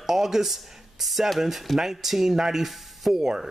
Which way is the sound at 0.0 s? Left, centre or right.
Centre.